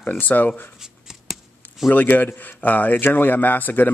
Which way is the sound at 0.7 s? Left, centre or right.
Centre.